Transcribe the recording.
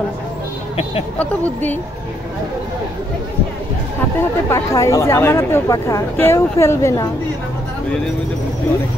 কত বুদ্ধি, হাতে হাতে পাখা, এই যে আমার হাতেও পাখা, কেউ ফেলবে না। বিরিয়ানির মধ্যে বুদ্ধি অনেক।